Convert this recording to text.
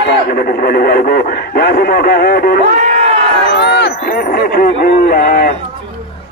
7 number 10 वाले को यहाँ से मौका है दोनों, फिर से चूक दिया।